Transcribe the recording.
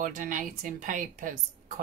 Coordinating papers.